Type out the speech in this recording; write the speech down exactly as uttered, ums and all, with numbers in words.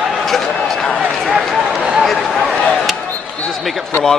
Does this make up for a lot